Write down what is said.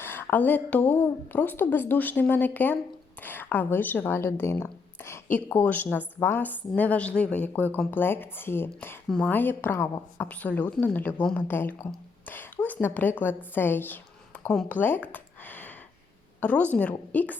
Але то просто бездушний манекен, а ви жива людина. І кожна з вас, неважливо якої комплекції, має право абсолютно на любу модельку. Ось, наприклад, цей комплект розміру.